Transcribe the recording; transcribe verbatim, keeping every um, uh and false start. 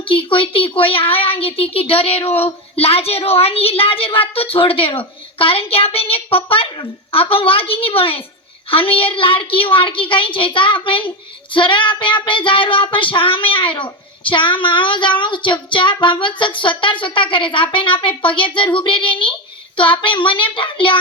की कोई ती कोई आए आंगे ती की डरे रो, लाजे रो आणि ही लाजेर वात तो छोड दे रो, कारण की आपण एक पप्पा आपण वाघिणी बनेस हानू येर लाडकी वाडकी काही छे आपण सरळ આપણે આપણે जायरो, आपण शाळाમાં આયરો, શાળામાં आणो जाणो चुपचाप आपण स्वतः स्वतः करे. आपण આપણે પગે जर उभरे रे नी तो આપણે મને ठाण लेवा.